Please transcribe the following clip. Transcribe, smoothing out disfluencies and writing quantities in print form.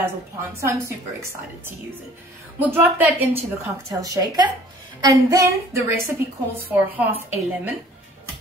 Basil plant, so I'm super excited to use it. We'll drop that into the cocktail shaker, and then the recipe calls for half a lemon.